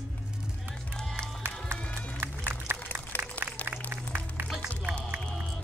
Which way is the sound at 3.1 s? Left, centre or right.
Left.